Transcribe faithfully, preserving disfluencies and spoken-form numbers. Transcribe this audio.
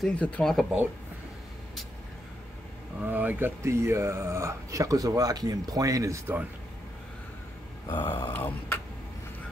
Things to talk about. Uh, I got the uh, Czechoslovakian plane is done. Um,